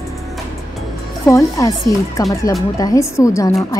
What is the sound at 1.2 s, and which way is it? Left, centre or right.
A woman's voice, centre.